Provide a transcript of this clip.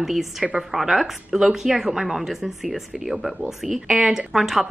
These type of products. Low-key, I hope my mom doesn't see this video, but we'll see. And on top